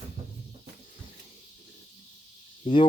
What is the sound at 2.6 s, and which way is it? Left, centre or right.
Speech, centre.